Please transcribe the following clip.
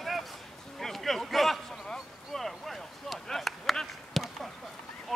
Go, go, go! Way offside. Yes.